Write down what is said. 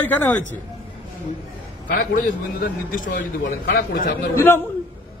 এখানে হয়েছে। কারা করেছে শুভেন্দুদা, নির্দিষ্টভাবে যদি বলেন কারা করেছে আপনার? তৃণমূল।